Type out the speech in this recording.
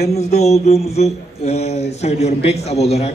Yanınızda olduğumuzu söylüyorum BEKSAV olarak.